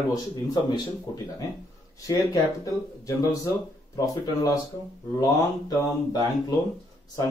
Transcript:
ವರ್ಷದ information ಕೊಟ್ಟಿದ್ದಾನೆ. Share capital, general reserve, profit and loss, long term bank loan.